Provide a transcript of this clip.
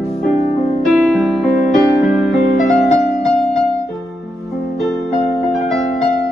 (no speech)